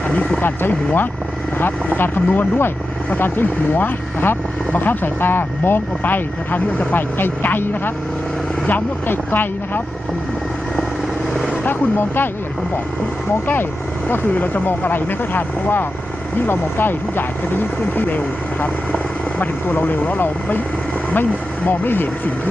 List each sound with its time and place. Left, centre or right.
0.1 s speech: centre
0.4 s speech: left
11.6 s speech: left
14.1 s speech: left
19.4 s speech: left